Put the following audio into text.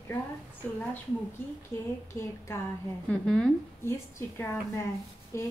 सूरजमुखी के खेत का है। इस चित्र में।